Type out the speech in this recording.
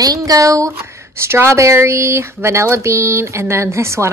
Mango, strawberry, vanilla bean, and then this one.